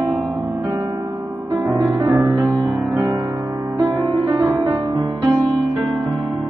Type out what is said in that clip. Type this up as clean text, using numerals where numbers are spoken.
(no speech)